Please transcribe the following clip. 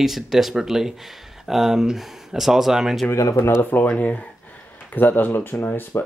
Needs it desperately. As also I mentioned, we're going to put another floor in here because that doesn't look too nice. But